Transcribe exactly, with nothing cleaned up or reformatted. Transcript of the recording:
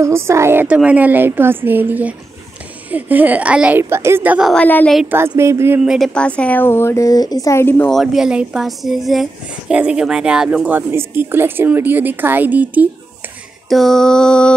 गुस्सा आया तो मैंने लाइट पास ले लिया। अलाइट इस दफ़ा वाला लाइट पास में भी मेरे पास है और इस आईडी में और भी अलाइट पासेस है, जैसे कि मैंने आप लोगों को अपनी इसकी कलेक्शन वीडियो दिखाई दी थी। तो।